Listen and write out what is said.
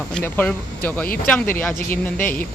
근데 저거 잎장들이 아직 있는데 이.